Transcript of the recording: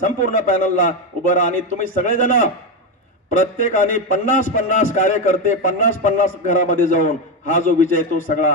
संपूर्ण पॅनलला उभं राहा आणि तुम्ही सगळेजण प्रत्येकाने 50-50 कार्यकर्ते 50-50 घरामध्ये जाऊन हा जो विजय तो सगळा.